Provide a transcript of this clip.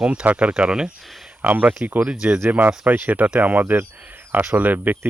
কম থাকার কারণে আমরা কি করি, যে যে মাছ পাই সেটাতে আমাদের আসলে ব্যক্তি।